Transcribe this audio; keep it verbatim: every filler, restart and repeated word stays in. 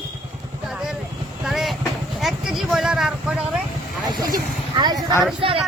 তাদের তারে এক কেজি ব্রয়লার আর কয় টাকা রে? এক কেজি আড়াইশো টাকা।